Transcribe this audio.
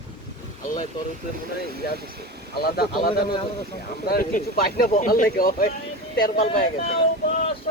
আল্লাহ তোর উপরে মনে হয় ইয়া দিছে, আলাদা আলাদা নজর দিছে। আমরা আর কিছু পাই না বলার লেগে হয় তেরপাল পাই গেছে।